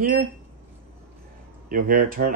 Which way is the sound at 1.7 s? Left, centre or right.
Right.